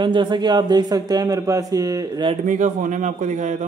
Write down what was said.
जैसा कि आप देख सकते हैं मेरे पास ये Redmi का फ़ोन है, मैं आपको दिखा देता हूँ।